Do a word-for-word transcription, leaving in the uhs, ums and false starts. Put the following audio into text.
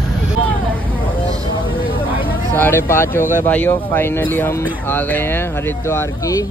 साढ़े पाँच हो गए भाइयों, फाइनली हम आ गए हैं हरिद्वार की।